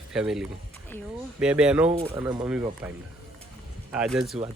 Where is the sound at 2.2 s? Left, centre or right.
Centre.